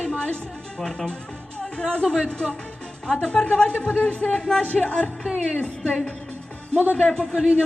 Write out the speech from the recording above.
Займаєшся? Спортом. Зразу видко. А тепер давайте подивимося, як наші артисти, молоде покоління.